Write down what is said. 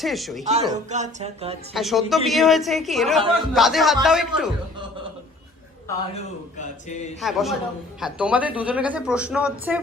এসো, কি গো? কাছাকাছি। হ্যাঁ, সদ্য বিয়ে হয়েছে কি? এর কাঁধে হাত দাও একটু। আরো কাছে। হ্যাঁ, বসো। হ্যাঁ, তোমাদের দুজনের কাছে প্রশ্ন হচ্ছে।